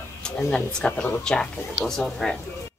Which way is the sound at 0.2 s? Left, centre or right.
Centre.